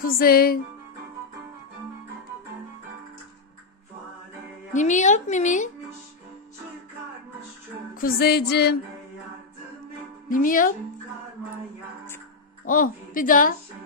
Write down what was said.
Kuzey. Mimi öp Mimi. Kuzeyciğim. Mimi öp. Oh, bir daha.